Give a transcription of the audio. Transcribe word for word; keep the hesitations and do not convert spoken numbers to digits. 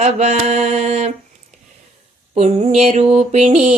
ಪುಣ್ಯರೂಪಿಣಿ.